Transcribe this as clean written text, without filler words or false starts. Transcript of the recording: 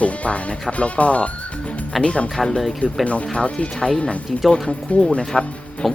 สูงกว่านะครับ แล้วก็ อันนี้สำคัญเลยคือเป็นรองเท้าที่ใช้หนังจิงโจ้ทั้งคู่นะครับผม